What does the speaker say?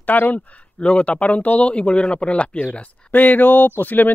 Luego taparon todo y volvieron a poner las piedras. Pero posiblemente